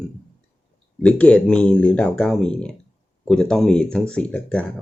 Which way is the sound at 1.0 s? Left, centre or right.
Centre.